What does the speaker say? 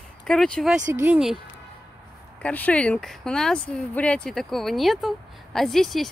Короче, Вася гений. Каршеринг. У нас в Бурятии такого нету, а здесь есть.